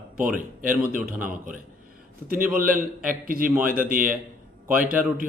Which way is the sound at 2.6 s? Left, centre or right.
Right.